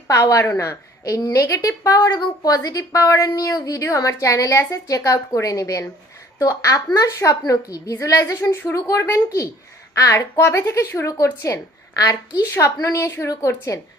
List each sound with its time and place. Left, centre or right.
0.1 s a woman's voice: left
2.0 s a woman's voice: left